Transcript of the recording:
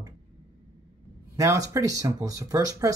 Now it's pretty simple. So first press